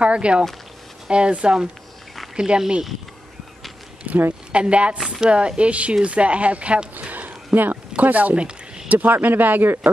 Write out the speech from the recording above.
Cargill as condemned meat. Right. And that's the issues that have kept Now, question. Developing. Department of Ag.